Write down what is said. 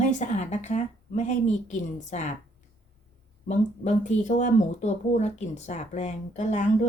ให้สะอาดนะคะ ไม่ให้มีกลิ่นสาบ บางทีก็ว่าหมูตัวผู้นะกลิ่นสาบแรงก็ล้างด้วย